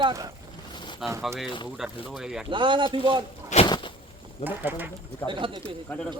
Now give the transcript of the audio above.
না, আগে ঘুঘুটা ঠেলে দেবো এই এক। না না, তুই বল।